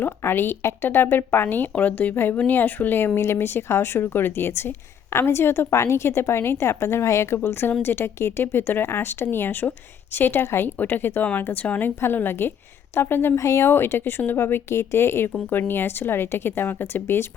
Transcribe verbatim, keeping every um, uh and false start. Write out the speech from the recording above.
আর এই একটা ডাবের পানি ওরা দুই ভাই বোনই আসলে মিলেমিশে খাওয়া শুরু করে দিয়েছে। আমি যেহেতু পানি খেতে পারিনি, তাই আপনাদের ভাইয়াকে বলছিলাম যেটা কেটে ভেতরে আঁশটা নিয়ে আসো, সেটা খাই, ওটা খেতেও আমার কাছে অনেক ভালো লাগে। তো আপনাদের ভাইয়াও এটাকে সুন্দরভাবে কেটে এরকম করে নিয়ে আসছিল, আর এটা খেতে আমার কাছে বেশ।